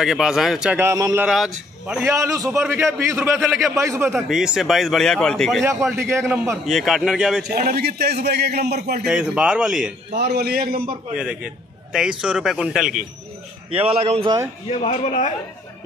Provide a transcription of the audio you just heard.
के पास आए। अच्छा, क्या मामला रहा आज? बढ़िया आलू सुपर बिके 20 रुपए से लेके 22 रुपए तक। 20 से 22 बढ़िया क्वालिटी के। बढ़िया क्वालिटी के एक नंबर। ये काटनर क्या बेची? अभी की 23 रुपए के एक नंबर क्वालिटी। 23 बाहर वाली है? बाहर वाली एक नंबर। ये देखिए 2300 रुपए कुंटल की। ये वाला कौन सा है? ये बाहर वाला है।